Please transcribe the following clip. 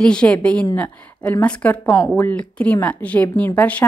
اللي جا بين الماسكربون والكريمه جا بنين برشا.